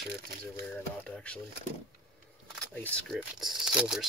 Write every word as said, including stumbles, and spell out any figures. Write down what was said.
Sure if these are rare or not, actually. Ice Script, Silver.